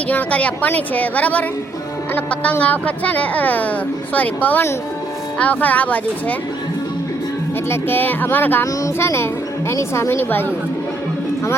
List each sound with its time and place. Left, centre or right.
0.1 s speech: left
7.7 s speech: left
9.0 s speech: left
10.2 s speech: left